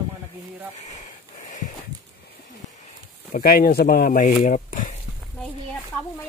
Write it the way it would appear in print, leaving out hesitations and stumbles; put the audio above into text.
Mga naghihirap. Pagkain yan sa mga mahihirap. May hirap ka mo, may.